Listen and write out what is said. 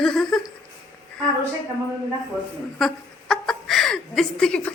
पारुश आहे का म्हणून मी दाखवत नाही. दिसते की.